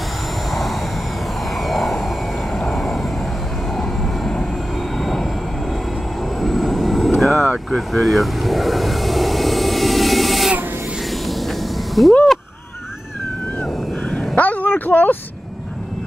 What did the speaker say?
Yeah, good video. Woo! That was a little close.